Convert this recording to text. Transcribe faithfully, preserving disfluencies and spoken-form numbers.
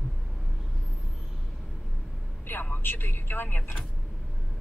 Прямо четыре километра.